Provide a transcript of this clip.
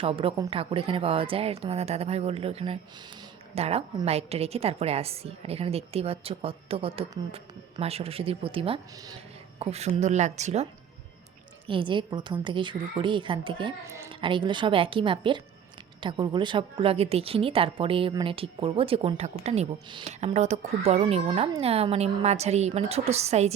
সব রকম ঠাকুর এখানে পাওয়া যায়। আর তোমাদের দাদাভাই বললো এখানে দাঁড়াও, আমি বাইকটা রেখে তারপরে আসছি। আর এখানে দেখতেই পাচ্ছ কত কত মা সরস্বতীর প্রতিমা, খুব সুন্দর লাগছিল। এই যে প্রথম থেকেই শুরু করি এখান থেকে। আর এগুলো সব একই মাপের ঠাকুরগুলো, সবগুলো আগে দেখিনি, তারপরে মানে ঠিক করব যে কোন ঠাকুরটা নেব। আমরা অত খুব বড় নেব না, মানে মাঝারি, মানে ছোটো সাইজ।